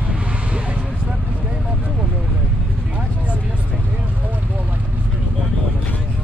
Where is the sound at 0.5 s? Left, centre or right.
Centre.